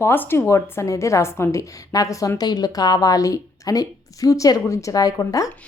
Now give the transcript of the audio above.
Positive words అనేది రాసుకోండి. నాకు సొంత ఇల్లు కావాలి అని ఫ్యూచర్ గురించి రాయకుండా.